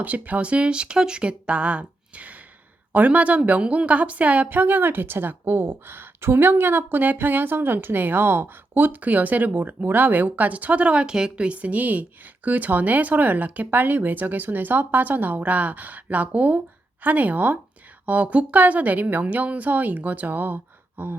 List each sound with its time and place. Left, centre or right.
0.0 s a woman's voice: centre